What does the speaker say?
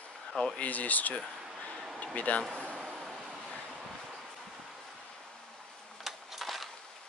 How easy is to be done.